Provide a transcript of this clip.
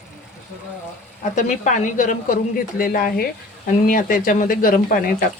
आता मी पाणी गरम करून घेतलेलं आहे आणि मी आता याच्यामध्ये गरम पाणी टाकते.